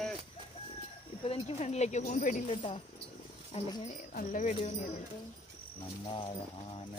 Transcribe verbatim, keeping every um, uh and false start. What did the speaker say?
ഇപ്പൊ എനിക്ക് ഫ്രണ്ടിലേക്ക് പോകുമ്പോൾ പേടിയില്ല കേട്ടോ, അല്ലെങ്കിൽ നല്ല പേടി തോന്നിയത്. നമ്മ.